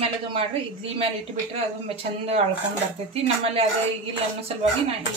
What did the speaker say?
ಮೇಲೆ ಅದು ಮಾಡ್ರಿ, ಇಡ್ಲಿ ಮೇಲೆ ಇಟ್ಬಿಟ್ರೆ ಅದು ಚಂದ ಅಳ್ಕೊಂಡು ಬರ್ತೈತಿ. ನಮ್ಮಲ್ಲಿ ಅದು ಈಗಿಲ್ಲ ಅನ್ನೋ ಸಲುವಾಗಿ ನಾ.